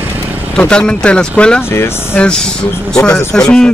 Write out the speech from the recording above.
Totalmente de la escuela. Sí, es un